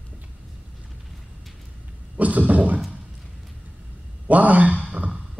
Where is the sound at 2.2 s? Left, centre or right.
Right.